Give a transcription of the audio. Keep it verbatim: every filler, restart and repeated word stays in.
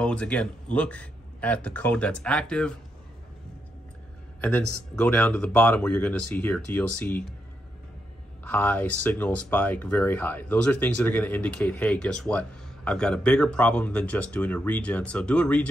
Codes. Again, look at the code that's active, and then go down to the bottom where you're gonna see here, D O C high, signal spike, very high. Those are things that are gonna indicate, hey, guess what? I've got a bigger problem than just doing a regen. So do a regen.